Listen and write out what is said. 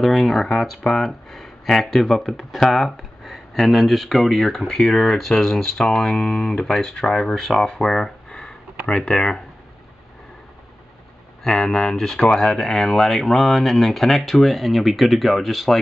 Tethering or hotspot active up at the top, and then just go to your computer. It says installing device driver software right there, and then just go ahead and let it run and then connect to it, and you'll be good to go, just like